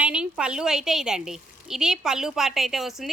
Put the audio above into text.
Remaining పళ్ళు అయితే ఇదండి. ఇది పళ్ళు పార్ట్ అయితే వస్తుంది.